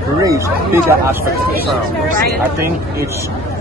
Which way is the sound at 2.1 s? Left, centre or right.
Right.